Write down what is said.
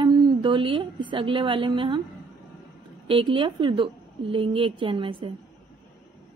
हम 2 लिए, इस अगले वाले में हम 1 लिया, फिर 2 लेंगे एक चैन में से।